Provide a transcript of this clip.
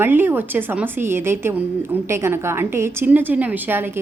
మళ్ళీ వచ్చే సమస్య ఏదైతే ఉంటే కనుక, అంటే చిన్న చిన్న విషయాలకి.